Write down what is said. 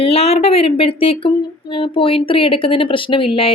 പിള്ളേരുടെ വരുമ്പോഴത്തേക്കും 0.3 എടുക്കുന്നതിന് പ്രശ്നമില്ല.